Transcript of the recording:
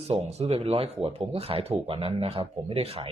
ส่งซื้อไปเป็นร้อยขวด ผมก็ขายถูกกว่านั้นนะครับ ผมไม่ได้ขาย